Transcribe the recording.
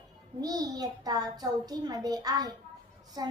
मी इयत्ता चौथीमध्ये आहे.